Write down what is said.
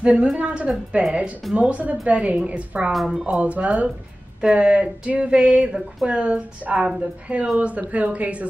Then moving on to the bed, most of the bedding is from Allswell. The duvet, the quilt, the pillows, the pillowcases,